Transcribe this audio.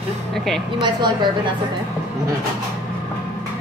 Okay. You might smell like bourbon, that's okay.